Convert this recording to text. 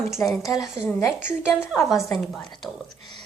Samitlərin tələffüzündə küydən və avazdan ibarət olur.